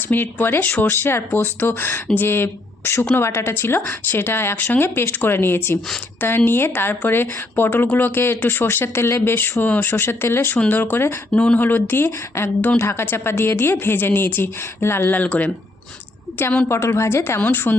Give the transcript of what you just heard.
Minute পরে সর্ষে আর পোস্ত যে শুকনো বাটাটা ছিল সেটা একসঙ্গে পেস্ট করে নিয়েছি। তা নিয়ে তারপরে পটলগুলোকে একটু সর্ষের তেলে বেশ সর্ষের তেলে সুন্দর করে নুন হলুদ দিয়ে একদম ঢাকা চাপা দিয়ে দিয়ে ভেজে নিয়েছি লাল লাল করে। যেমন পটল ভাজে তেমন সুন্দর।